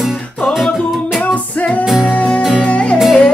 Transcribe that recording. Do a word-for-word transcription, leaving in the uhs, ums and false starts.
todo o meu ser.